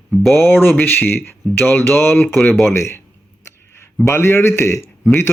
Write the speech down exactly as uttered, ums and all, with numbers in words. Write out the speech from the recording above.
বড় বেশি জ্বলজ্বল করে বলে। বালিয়াড়িতে মৃত।